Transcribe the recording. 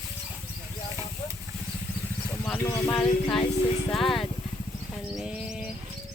તો માનું અમારે ખાય છે સાજ અને.